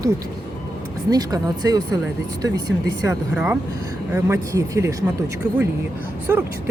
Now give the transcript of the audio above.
Тут знижка на цей оселедець 180 грам, матьє, філе, шматочки в олії.